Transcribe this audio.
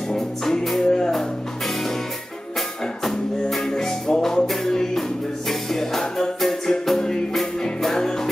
For dear. And dealing is for believers. If you have nothing to believe in, you got nothing.